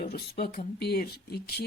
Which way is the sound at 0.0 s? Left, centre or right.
Left.